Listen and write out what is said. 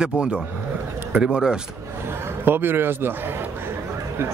Punto. Riba rust. Hopi rust.